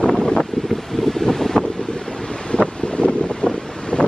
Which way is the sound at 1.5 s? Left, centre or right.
Left.